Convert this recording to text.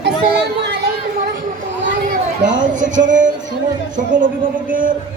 আসসালামু আলাইকুম ওয়া রাহমাতুল্লাহি ওয়া লাল সেকশনের সকল অভিভাবকদের।